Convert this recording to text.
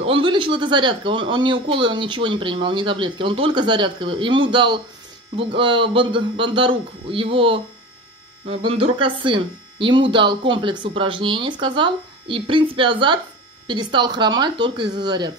Он вылечил этой зарядкой, он не уколы, он ничего не принимал, ни таблетки, он только зарядкой. Ему дал Бондарук, его Бондарука сын, ему дал комплекс упражнений, сказал, и, в принципе, Азат перестал хромать только из-за зарядки.